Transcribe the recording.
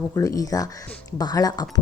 ಅವುಗಳು ಈಗ ಬಹಳ.